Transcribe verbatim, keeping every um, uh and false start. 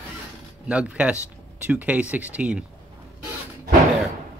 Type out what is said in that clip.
Nugfest two K sixteen. There.